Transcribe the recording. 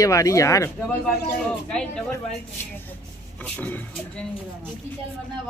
ये बारी यार। डबल बारी। डबल बारी।